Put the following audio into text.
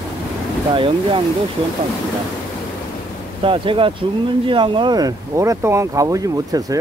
자, 영재항도 시원찮습니다. 자, 제가 주문진항을 오랫동안 가보지 못해서요.